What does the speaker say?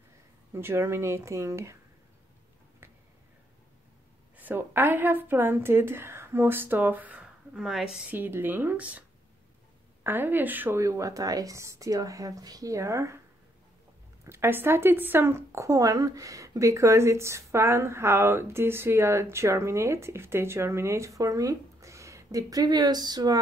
germinating. So I have planted most of my seedlings. I will show you what I still have here. I started some corn because it's fun how this will germinate, if they germinate for me. The previous